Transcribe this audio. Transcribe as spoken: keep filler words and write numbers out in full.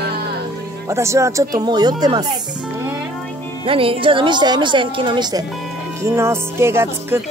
私はちょっともう酔ってます。何？ちょっと見して見して、昨日見して。木之助が作っ